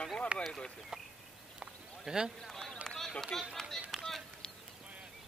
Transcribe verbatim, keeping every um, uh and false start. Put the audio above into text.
मार रहा है तो ऐसे? कैसे? शौकीन।